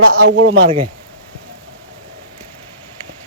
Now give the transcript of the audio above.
अवघड मार्ग आहे.